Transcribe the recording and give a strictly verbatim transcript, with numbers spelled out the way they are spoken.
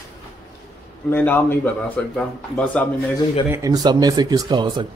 मैं नाम नहीं बता सकता, बस आप इमेजिन करें इन सब में से किसका हो सकता।